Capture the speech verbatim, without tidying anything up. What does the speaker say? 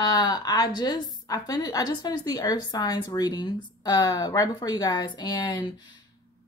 Uh, I just I finished I just finished the Earth Signs readings uh right before you guys, and